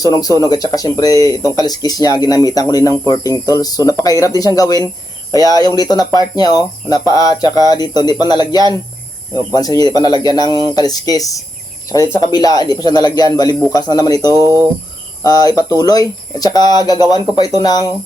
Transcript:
Sunog-sunog at saka siyempre itong kaliskis niya ginamitan ko din ng porting tools. So napakahirap din siyang gawin. Kaya yung dito na part niya oh, na paa, tsaka dito hindi pa nalagyan. Yung pansin niyo, hindi pa nalagyan ng kaliskis. Tsaka dito sa kabila hindi pa siya nalagyan. Bali bukas na naman ito ipatuloy. At saka gagawan ko pa ito ng